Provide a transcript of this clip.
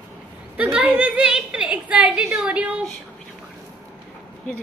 तो गाइस, मैं इतने एक्साइटेड हो रही हूँ। ये।